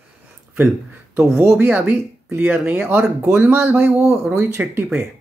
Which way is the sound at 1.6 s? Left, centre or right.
Right.